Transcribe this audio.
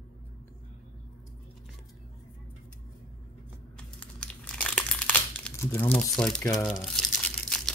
They're almost like